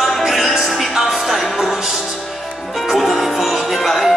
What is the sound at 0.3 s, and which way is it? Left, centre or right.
Music, centre.